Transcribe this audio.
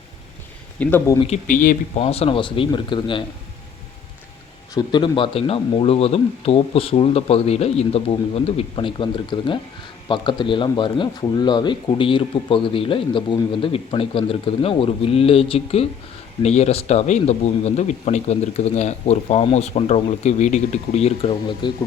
இந்த பூமிக்கு பிஏபி பாசன வசதியும் இருக்குதுங்க. சுற்றிலும் பார்த்திங்கன்னா முழுவதும் தோப்பு சூழ்ந்த பகுதியில் இந்த பூமி வந்து விற்பனைக்கு வந்திருக்குதுங்க. பக்கத்துலலாம் பாருங்கள், ஃபுல்லாகவே குடியிருப்பு பகுதியில் இந்த பூமி வந்து விற்பனைக்கு வந்திருக்குதுங்க. ஒரு வில்லேஜுக்கு நியரஸ்ட்டாகவே இந்த பூமி வந்து விற்பனைக்கு வந்திருக்குதுங்க. ஒரு ஃபார்ம் ஹவுஸ் பண்ணுறவங்களுக்கு, வீடு கட்டி குடியிருக்கிறவங்களுக்கு,